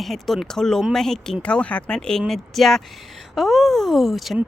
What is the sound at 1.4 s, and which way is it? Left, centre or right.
Speech, centre.